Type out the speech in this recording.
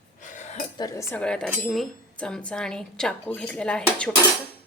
तर सगळ्यात आधी मी चमचा आणि चाकू घेतलेला आहे छोटासा.